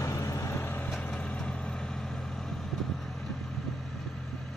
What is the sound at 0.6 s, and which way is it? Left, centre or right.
Vehicle, left.